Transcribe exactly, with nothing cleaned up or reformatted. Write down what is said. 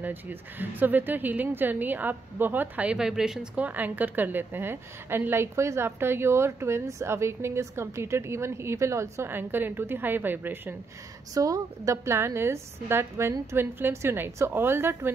Energies. So with your healing journey आप बहुत high vibrations को anchor कर लेते हैं, and likewise after your twin's awakening is completed, even he will also anchor into the high vibration. So the plan is that when twin flames unite, so all the twin